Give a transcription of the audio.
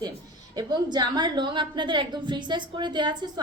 Same. এবং জামার long আপনাদের একদম ফ্রি সাইজ করে দেওয়া আছে। সো।